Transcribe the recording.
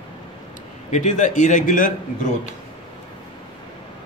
It is the irregular growth.